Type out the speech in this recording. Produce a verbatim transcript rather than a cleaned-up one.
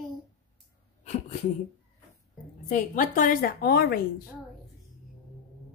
Say, what color is that? Orange. Orange.